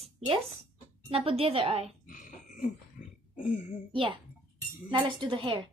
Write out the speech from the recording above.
Yes? Now put the other eye. Yeah. Now let's do the hair.